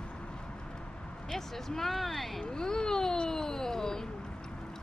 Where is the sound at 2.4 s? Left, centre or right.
Left.